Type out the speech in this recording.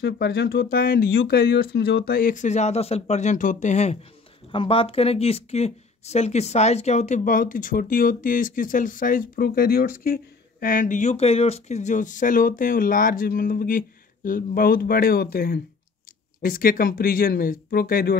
में प्रेजेंट होता है एंड यूकैरियोट्स में जो होता है एक से ज़्यादा सेल प्रेजेंट होते हैं। हम बात करें कि इसकी सेल की साइज क्या होती है, बहुत ही छोटी होती है इसकी cell size prokaryotes की, एंड यूकैरियोट्स के जो सेल होते हैं वो लार्ज मतलब कि बहुत बड़े होते हैं इसके कंपैरिजन में प्रोकैरियोट्स।